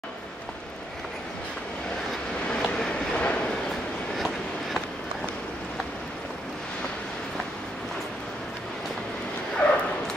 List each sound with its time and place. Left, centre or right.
2.6 s train: centre
9.6 s bow-wow: left